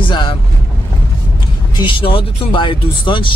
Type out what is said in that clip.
عزیزم، پیشنهادتون برای دوستان.